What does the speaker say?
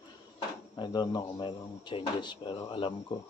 I don't know kung merong changes, pero alam ko.